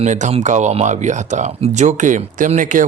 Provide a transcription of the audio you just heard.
ધમકાવવામાં આવ્યા હતા. જો કે તેમને કહેવું